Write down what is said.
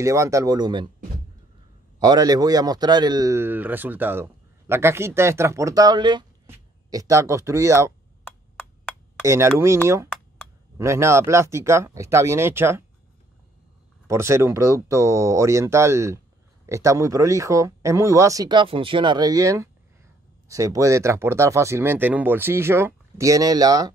Levanta el volumen. Ahora les voy a mostrar el resultado. La cajita es transportable, está construida en aluminio, no es nada plástica, está bien hecha. Por ser un producto oriental está muy prolijo, es muy básica, funciona re bien. Se puede transportar fácilmente en un bolsillo. Tiene la